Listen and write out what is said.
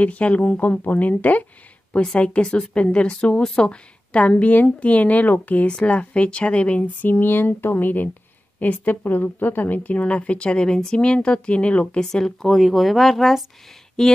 Alergia a algún componente, pues hay que suspender su uso. También tiene lo que es la fecha de vencimiento. Miren, este producto también tiene una fecha de vencimiento, tiene lo que es el código de barras y